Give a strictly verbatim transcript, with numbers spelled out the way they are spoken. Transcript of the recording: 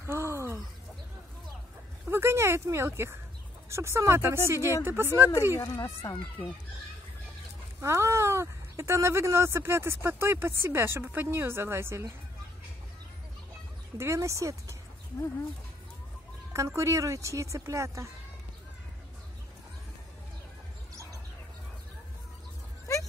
О, выгоняет мелких, чтоб сама там Так это сидеть. Две, Ты посмотри. Две, наверное, самки. А, это она выгнала цыплят из-под той под себя, чтобы под нее залазили. Две наседки. Угу. Конкурируют, чьи цыплята.